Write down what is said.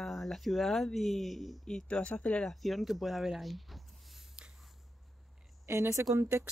La ciudad y toda esa aceleración que pueda haber ahí. En ese contexto,